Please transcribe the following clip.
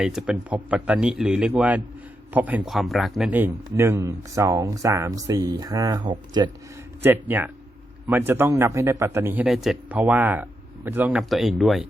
จะเป็นภพปัตตนิหรือเรียกว่าภพแห่งความรักนั่นเอง 1 2 3 4 5 6 7 7เนี่ย มันจะต้องนับให้ได้ปัตตนิให้ได้ 7 เพราะว่ามันจะต้องนับตัวเองด้วย